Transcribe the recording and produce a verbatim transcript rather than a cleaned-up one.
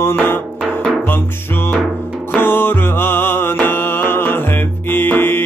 Bak şu Kur'an'a hep.